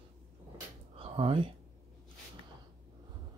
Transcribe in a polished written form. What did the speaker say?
High.